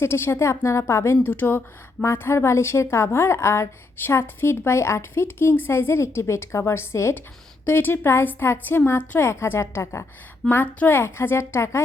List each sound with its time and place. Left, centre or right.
0.0 s a woman's voice: left
1.1 s a woman's voice: left